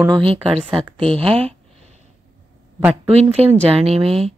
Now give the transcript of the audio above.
दोनों ही कर सकते हैं, but twin flame journey में।